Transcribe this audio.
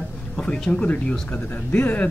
और फ्रिक्शन को रिड्यूस कर देता है।